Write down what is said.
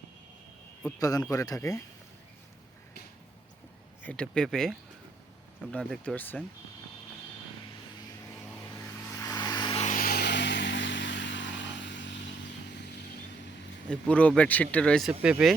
উৎপাদন করে থাকে। এটা পেঁপে, আপনারা দেখতে পাচ্ছেন। এই পুরো বেডশিটটা রয়েছে পেঁপে।